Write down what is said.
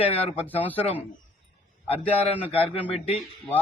గారు ప్రతి సంవత్సరం హరితహారాన్ని కార్యక్రమం పెట్టి.